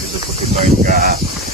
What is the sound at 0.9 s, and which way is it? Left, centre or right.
Speech, right.